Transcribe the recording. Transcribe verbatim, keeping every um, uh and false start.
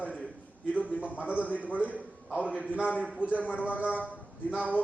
ಇದ್ದೀವಿ. ಇದು ನಿಮ್ಮ ಮನದಲ್ಲಿ ಇಟ್ಕೊಳ್ಳಿ. ಅವ್ರಿಗೆ ದಿನ ನೀವು ಪೂಜೆ ಮಾಡುವಾಗ ದಿನ.